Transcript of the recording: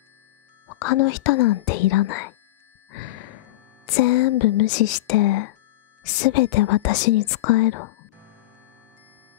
他の人なんていらない。全部無視して、すべて私に仕えろ。